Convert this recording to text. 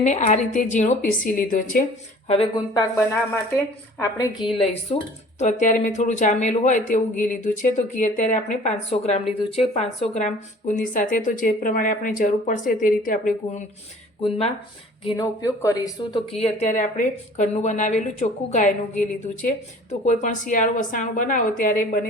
મેં આ રીતે ઝીણો પીસી લીધો છે. હવે ગુંદપાક બનાવવા માટે આપણે ઘી લઈશું. તો અત્યારે મેં થોડું જામેલું હોય તેવું ઘી લીધું છે. તો ઘી અત્યારે આપણે 500 ગ્રામ લીધું છે. 500 ગ્રામ ગુંદની સાથે તો જે પ્રમાણે આપણે જરૂર પડશે તે રીતે આપણે ગુંદમાં ઘીનો ઉપયોગ કરીશું. તો ઘી અત્યારે આપણે ઘરનું બનાવેલું ચોખ્ખું ગાયનું ઘી લીધું છે. તો કોઈ પણ શિયાળો વસાણું બનાવો ત્યારે બને.